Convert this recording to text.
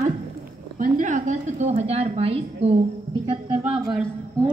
15 अगस्त 2022 को 75वां वर्ष पूर्ण।